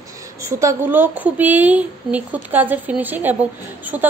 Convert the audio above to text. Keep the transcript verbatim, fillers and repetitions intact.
সুতাগুলো খুবই নিখুঁত কাজের ফিনিশিং এবং সুতা।